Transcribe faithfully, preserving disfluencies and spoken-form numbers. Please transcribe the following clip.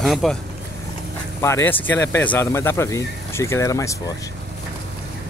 Rampa parece que ela é pesada, mas dá pra vir. Achei que ela era mais forte.